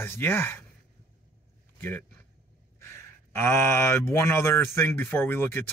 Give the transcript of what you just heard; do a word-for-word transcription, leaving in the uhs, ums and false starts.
Yeah. Get it. Uh, one other thing before we look at